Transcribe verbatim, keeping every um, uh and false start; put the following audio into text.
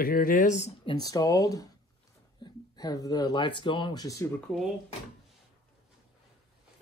Here it is installed. Have the lights going, which is super cool.